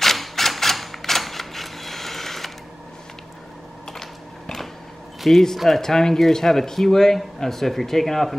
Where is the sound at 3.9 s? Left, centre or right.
Centre.